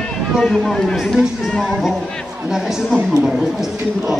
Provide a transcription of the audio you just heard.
Claudio Mario Musumeci is een aanval. En daar zit nog iemand bij. Volgens mij is dat Kim.